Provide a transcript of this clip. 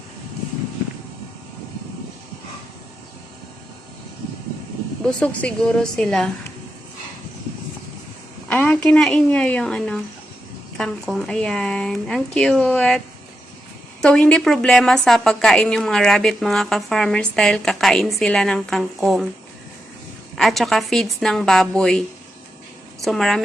Busog siguro sila. Ah, kinain niya yung ano, kangkong. Ayan. Ang cute. So, hindi problema sa pagkain yung mga rabbit, mga ka-farmers, dahil kakain sila ng kangkong. At saka feeds ng baboy. So, marami.